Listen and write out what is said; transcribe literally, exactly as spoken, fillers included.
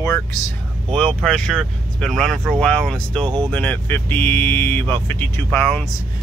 Works oil pressure. It's been running for a while and it's still holding at fifty, about fifty-two pounds.